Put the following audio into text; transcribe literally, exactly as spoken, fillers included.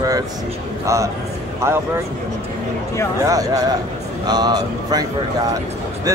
Uh, Heidelberg? Yeah. Yeah, yeah, yeah. Uh, Frankfurt got this.